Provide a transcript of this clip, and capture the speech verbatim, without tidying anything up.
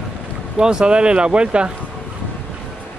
Vamos a darle la vuelta.